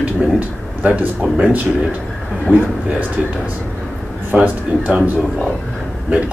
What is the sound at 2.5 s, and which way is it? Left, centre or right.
Speech, right.